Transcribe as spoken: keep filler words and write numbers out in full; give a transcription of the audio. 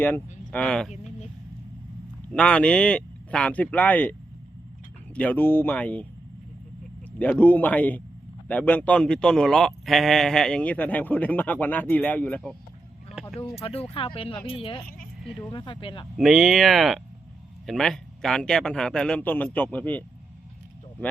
ยน อ่า เกียนนิด หน้านี้สามสิบไร่ เดี๋ยวดูใหม่ เดี๋ยวดูใหม่ แต่เบื้องต้นพี่ต้นหัวเราะแฮ่แฮ่แฮ่อย่างนี้แสดงว่าได้มากกว่าหน้าที่แล้วอยู่แล้ว ๆอ๋อเขาดูเขาดูข้าวเป็นว่ะพี่เยอะ พี่ดูไม่ค่อยเป็นหรอก เนี่ยเห็นไหมการแก้ปัญหาแต่เริ่มต้นมันจบไงพี่